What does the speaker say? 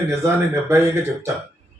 నిజాన్ని నిర్భయంగా చెప్తాను.